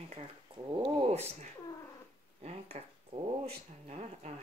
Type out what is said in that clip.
Как вкусно. Ай, как вкусно, да?